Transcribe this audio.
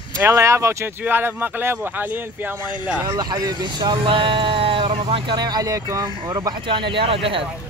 يلا يابا، وكنت ويانا بمقلب، وحاليا في أمان الله. يلا حبيبي، ان شاء الله رمضان كريم عليكم، وربحت أنا ليرة ذهب.